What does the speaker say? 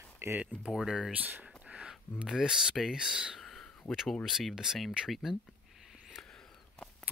It borders this space, which will receive the same treatment.